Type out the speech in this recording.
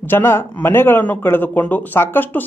ಜನ ಮನೆಗಳನ್ನು ಕಳೆದುಕೊಂಡು ಸಾಕಷ್ಟು.